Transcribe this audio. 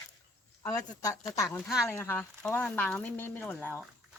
เอาเราจะตากมันผ้าเลยนะคะ เพราะว่ามันบางแล้วไม่หล่นแล้ว